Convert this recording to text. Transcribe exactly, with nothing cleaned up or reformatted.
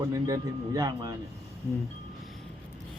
คนหนึ่งเดินถือหมูย่างมาเนี่ย อืม